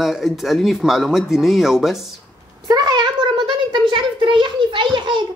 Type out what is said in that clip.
انت تساليني في معلومات دينية وبس. بصراحة يا عم رمضان انت مش عارف تريحني في اي حاجة.